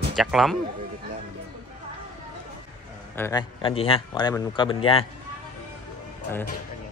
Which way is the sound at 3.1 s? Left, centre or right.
Centre.